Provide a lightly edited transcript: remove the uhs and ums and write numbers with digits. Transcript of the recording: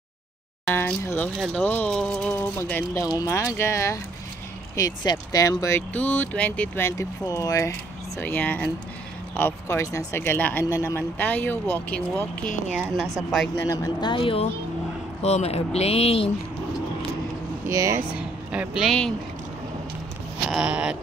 Hello, hello. Magandang umaga. It's September 2, 2024. So, yan. Of course, nasa galaan na naman tayo. Walking, walking. Yan, nasa park na naman tayo. Oh, may airplane. Yes, airplane. At